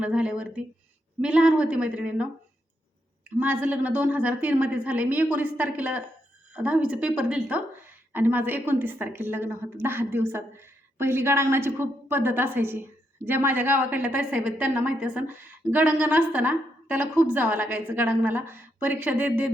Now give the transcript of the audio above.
झाल्यावरती. मी लहान होते मैत्रिणींनो. माझं लग्न 2003मध्ये झालं. मी 19 तारखेला 10वीचं पेपर दिलं होतं आणि माझं 29 तारखेला लग्न होतं, 10 दिवसात. पहिली गडांगणाची खूप पद्धत असायची. ज्या माझ्या गावाकडल्या ताईसाहेब आहेत त्यांना माहिती असेल, गडांगण असतं ना, त्याला खूप जावं लागायचं गडांगणाला. परीक्षा देत देत.